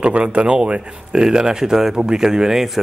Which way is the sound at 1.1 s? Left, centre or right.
Centre.